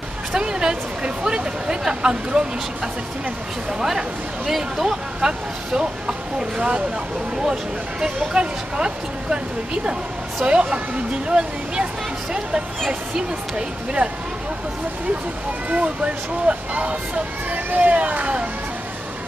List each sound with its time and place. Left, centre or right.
0.3 s a sound: centre
4.5 s speech: centre
8.0 s speech: right
10.4 s speech: right
14.0 s speech: right
15.7 s speech: right